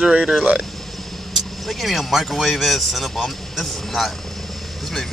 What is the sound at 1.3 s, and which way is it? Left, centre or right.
Speech, centre.